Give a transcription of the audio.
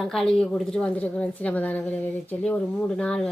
கழுவி கொடுத்துட்டு வந்துருக்கிறோம். சிரமதான சொல்லி ஒரு 3-4.